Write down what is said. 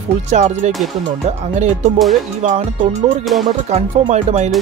Full ചാർജിലേക്ക് എത്തുന്നുണ്ട്. അങ്ങനെ എത്തുമ്പോൾ ഈ വാഹനം 90 കിലോമീറ്റർ കൺഫേം ആയിട്ട് മൈലേജ്.